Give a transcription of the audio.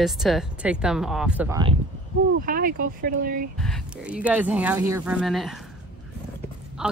Is to take them off the vine. Oh, hi, Gulf Fritillary. Here, you guys hang out here for a minute. I'll